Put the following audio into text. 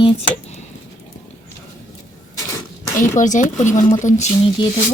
নিয়েছি। এই পর্যায়ে পরিমাণ মতন চিনি দিয়ে দেবো।